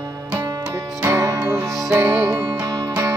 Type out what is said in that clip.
It's all the same.